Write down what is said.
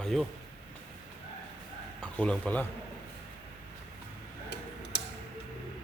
Tayo. Ako lang pala.